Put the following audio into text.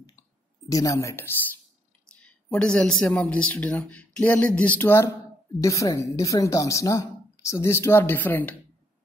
denominators. What is LCM of these two denominators? Clearly these two are different terms, no? So these two are different.